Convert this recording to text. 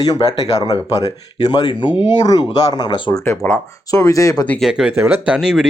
வேட்டைக்காரனை வைப்பார். இது மாதிரி 100 உதாரணங்களை சொல்லிட்டே போகலாம். ஸோ விஜயை பற்றி கேட்கவே தேவையில்லை. தனி.